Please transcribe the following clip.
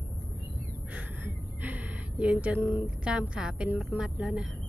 ยืนจนกล้ามขาเป็นมัดๆแล้วนะ